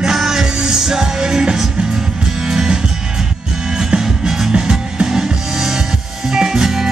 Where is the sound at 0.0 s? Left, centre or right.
Centre.